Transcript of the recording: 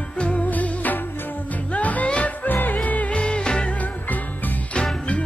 Prove your love is real.